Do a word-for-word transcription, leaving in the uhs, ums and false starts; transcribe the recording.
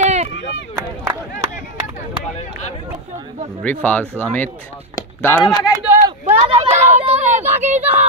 রিফাজ আহমেদ দারুণ।